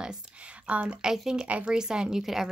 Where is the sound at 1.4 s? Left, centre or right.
Right.